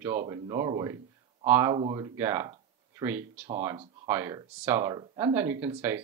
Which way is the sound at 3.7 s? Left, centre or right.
Centre.